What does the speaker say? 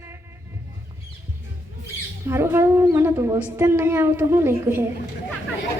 મારું હારું મને તો વસ્તે નહીં આવતું, હું લખ્યું હે?